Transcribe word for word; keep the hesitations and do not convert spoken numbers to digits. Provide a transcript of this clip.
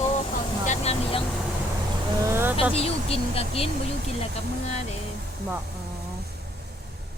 เขาจัดงานเลี้ยง เออตอน คันที่อยู่กินก็กินบ่อยู่กินแล้วก็เมื่อเด้ บอกอ๋อ